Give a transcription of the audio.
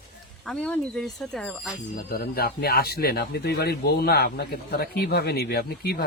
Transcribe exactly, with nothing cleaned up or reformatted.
আমি আমার নিজের ইচ্ছাতে আ- আইছি। না, ধরেন যে আপনি আসলেন, আপনি তো এই বাড়ির বউ না, আপনাকে তারা কিভাবে নিবে, আপনি কিভাবে?